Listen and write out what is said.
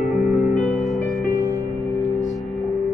(no speech)